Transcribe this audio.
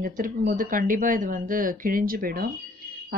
நீங்கள் திருப்பும் போது கண்டிப்பாக இது வந்து கிழிஞ்சு போயிடும்.